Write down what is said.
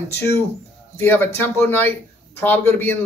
Two, if you have a tempo night, probably going to be in